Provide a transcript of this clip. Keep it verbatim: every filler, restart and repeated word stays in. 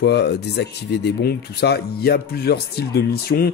Désactiver des bombes, tout ça. Il y a plusieurs styles de missions.